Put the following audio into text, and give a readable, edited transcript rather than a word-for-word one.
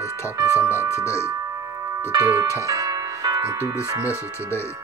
Is talking to somebody today, the third time. And through this message today,